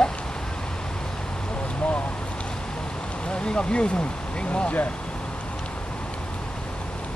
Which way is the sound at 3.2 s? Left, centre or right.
Centre.